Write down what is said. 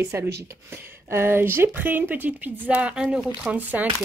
Ça logique. J'ai pris une petite pizza 1,35 €.